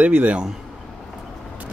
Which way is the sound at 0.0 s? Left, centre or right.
Right.